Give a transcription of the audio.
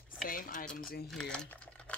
Same items in here.